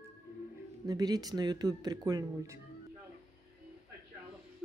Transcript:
Наберите на ютубе прикольный мультик.